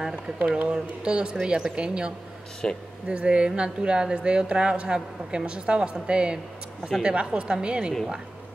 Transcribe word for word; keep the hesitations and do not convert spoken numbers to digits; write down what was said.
Qué color, todo se veía pequeño. Sí. Desde una altura, desde otra, o sea, porque hemos estado bastante, bastante Sí. bajos también y Sí. buah.